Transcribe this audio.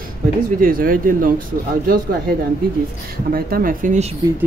But this video is already long, so I'll just go ahead and bead it, and by the time I finish beading,